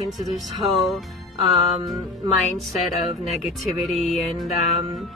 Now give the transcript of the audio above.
Into this whole mindset of negativity and